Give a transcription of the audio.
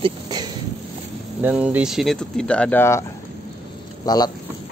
Dan di sini tuh tidak ada lalat.